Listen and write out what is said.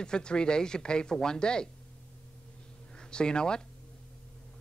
For 3 days, you pay for one day. So you know what?